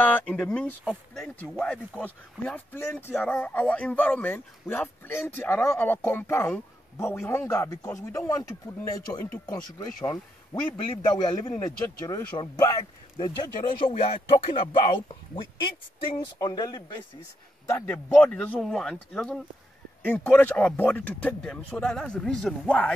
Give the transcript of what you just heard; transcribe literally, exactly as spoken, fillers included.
In the midst of plenty. Why? Because we have plenty around our environment, we have plenty around our compound, but we hunger because we don't want to put nature into consideration. We believe that we are living in a jet generation, but the jet generation we are talking about, we eat things on daily basis that the body doesn't want, it doesn't encourage our body to take them. So that, that's the reason why.